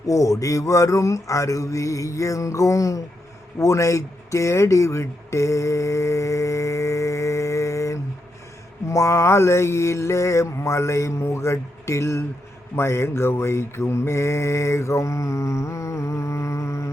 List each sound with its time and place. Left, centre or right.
0.1 s mantra: left
3.6 s speech: left
8.9 s mantra: left